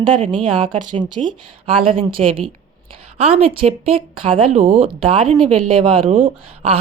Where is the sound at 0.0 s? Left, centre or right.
Centre.